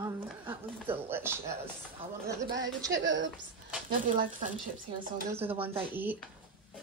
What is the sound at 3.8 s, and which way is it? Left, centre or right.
A woman's voice, right.